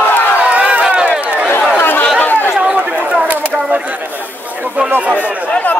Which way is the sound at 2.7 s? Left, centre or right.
Right.